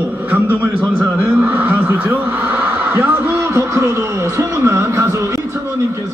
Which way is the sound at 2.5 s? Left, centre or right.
Right.